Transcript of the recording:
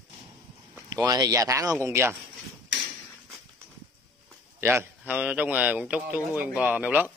Con này thì già tháng hơn con kia. Rồi, nói chung là cũng chúc chú nuôi bò mèo lớn.